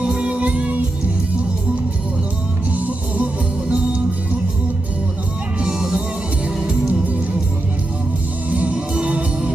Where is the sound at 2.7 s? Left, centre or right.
Right.